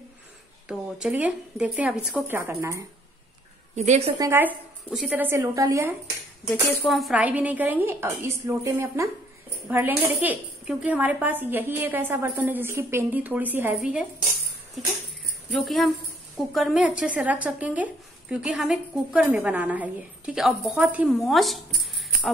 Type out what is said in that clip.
तो चलिए देखते हैं अब इसको क्या करना है। ये देख सकते हैं गाइस, उसी तरह से लोटा लिया है। देखिए इसको हम फ्राई भी नहीं करेंगे और इस लोटे में अपना भर लेंगे। देखिए क्योंकि हमारे पास यही एक ऐसा बर्तन है जिसकी पेंदी थोड़ी सी हैवी है, ठीक है, जो कि हम कुकर में अच्छे से रख सकेंगे क्योंकि हमें कुकर में बनाना है ये, ठीक है। और बहुत ही मॉइस्ट और